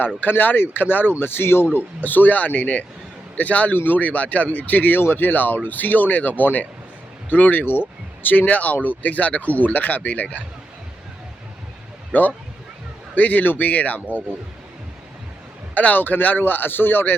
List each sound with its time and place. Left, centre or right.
0.2 s speech: left
12.1 s speech: left
15.7 s speech: left